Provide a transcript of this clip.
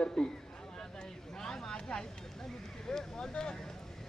वरती.